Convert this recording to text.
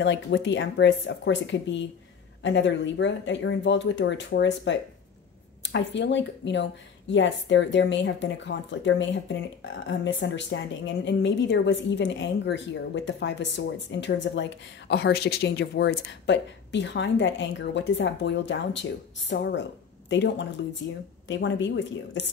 Like with the Empress, of course, it could be another Libra that you're involved with or a Taurus, but I feel like, you know, yes, there may have been a conflict. There may have been a misunderstanding. And maybe there was even anger here with the Five of Swords in terms of like a harsh exchange of words. But behind that anger, what does that boil down to? Sorrow. They don't want to lose you. They want to be with you. The